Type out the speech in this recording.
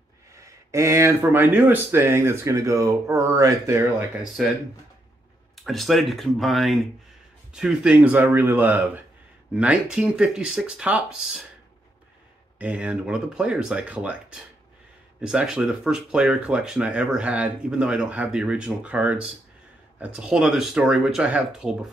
And for my newest thing that's going to go right there, like I said, I decided to combine two things I really love. 1956 Topps and one of the players I collect. It's actually the first player collection I ever had, even though I don't have the original cards. That's a whole other story, which I have told before.